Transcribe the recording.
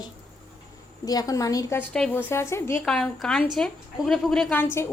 দিয়ে এখন মানির কাছটাই বসে আছে, দিয়ে কাঁদছে, ফুকরে ফুকরে কাঁদছে।